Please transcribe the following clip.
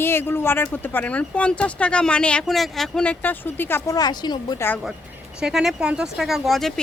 এগুলো অর্ডার করতে পারেন। মানে 50 টাকা, মানে এখন একটা সুতি কাপড়ও 80-90 টাকা গজ, সেখানে 50 টাকা গজে।